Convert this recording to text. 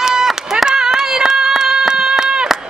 Hyvä Aino!